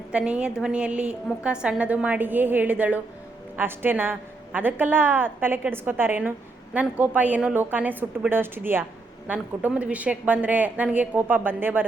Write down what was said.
ಮೆತ್ತನೆಯ ಧ್ವನಿಯಲ್ಲಿ ಮುಖ ಸಣ್ಣದು ಮಾಡಿಯೇ ಹೇಳಿದಳು. ಅಷ್ಟೇನಾ? ಅದಕ್ಕೆಲ್ಲ ತಲೆ ಕೆಡಿಸ್ಕೋತಾರೇನು? ನನ್ನ ಕೋಪ ಏನು ಲೋಕಾನೇ ಸುಟ್ಟು ಬಿಡೋಷ್ಟಿದೆಯಾ? ನನ್ನ ಕುಟುಂಬದ ವಿಷಯಕ್ಕೆ ಬಂದರೆ ನನಗೆ ಕೋಪ ಬಂದೇ ಬರುತ್ತೆ.